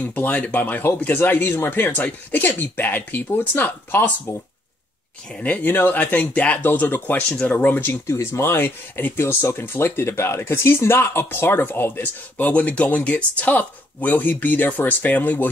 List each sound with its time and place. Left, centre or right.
0.0 s speech: left
5.3 s speech: centre
7.2 s speech: centre
7.5 s speech: left
8.1 s speech: left